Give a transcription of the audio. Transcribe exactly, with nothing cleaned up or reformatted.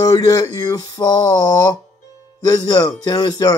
That you fall. Let's go. Tell the story.